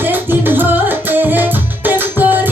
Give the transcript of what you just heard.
যেদিন হতে প্রেম।